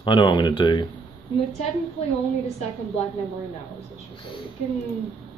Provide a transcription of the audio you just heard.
I know what I'm going to do. No, technically only the second black number in that position, so we can.